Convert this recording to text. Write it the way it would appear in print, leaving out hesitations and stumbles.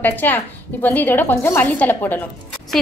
போட்டாச்சா? இப்போ வந்து இதோட கொஞ்சம் மல்லித்தழை போடணும். ஸோ.